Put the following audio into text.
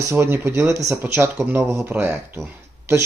Сьогодні поділитися початком нового проекту.